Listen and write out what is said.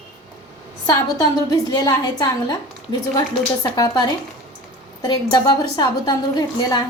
साबू तांदूळ भिजलेला आहे चांगला, भिजू घातलं होतं सकाळपारे. तर एक डबाभर साबू तांदूळ घेतलेला आहे.